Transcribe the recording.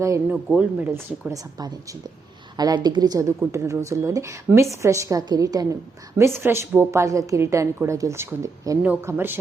ఎన్నో గోల్డ్ మెడల్స్ని కూడా సంపాదించింది. అలా డిగ్రీ చదువుకుంటున్న రోజుల్లోనే మిస్ ఫ్రెష్ భోపాల్గా కిరీటాన్ని కూడా గెలుచుకుంది. ఎన్నో కమర్షియల్.